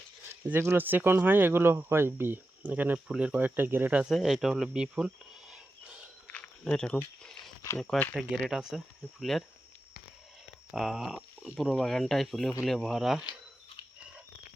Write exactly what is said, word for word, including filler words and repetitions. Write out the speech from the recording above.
যেগুলো চেকন হয় এগুলো হয় বি। এখানে ফুলের কয়েকটা গ্রেড আছে, এটা হলো বি ফুল। এরকম কয়েকটা গ্রেড আছে ফুলের। পুরো বাগানটাই ফুলে ফুলে ভরা।